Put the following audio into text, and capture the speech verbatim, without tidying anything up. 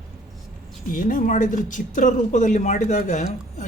ಏನೇ ಮಾಡಿದರೂ ಚಿತ್ರ ರೂಪದಲ್ಲಿ ಮಾಡಿದಾಗ.